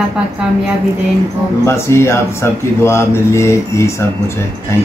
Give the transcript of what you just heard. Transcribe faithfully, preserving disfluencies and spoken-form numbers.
पाक कामयाबी दे इनको। बस ये आप सबकी दुआ मेरे लिए, यही सब कुछ है। Thank.